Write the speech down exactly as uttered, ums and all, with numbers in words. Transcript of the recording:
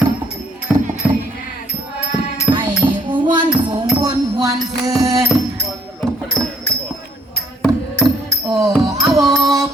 ให้ผู้มวนฝูงคนหวนคืน โอ้เอาโอ